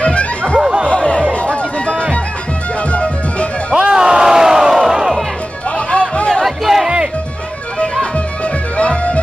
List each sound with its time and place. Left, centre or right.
0.0 s music: left
0.6 s laughter: right
0.8 s music: left
3.7 s music: right
5.9 s chatter: left
6.4 s crowd: centre
8.7 s music: left